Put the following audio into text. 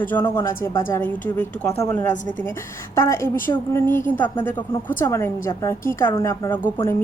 জনগণ আছে বা যারা ইউটিউবে একটু কথা বলেন রাজনীতি নিয়ে, তারা এই বিষয়গুলো নিয়ে কিন্তু আপনাদের কখনো খোঁচা মারেনি যে আপনারা কী কারণে আপনারা গোপনে।